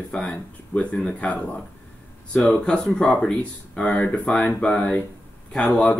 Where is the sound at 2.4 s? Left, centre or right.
Centre.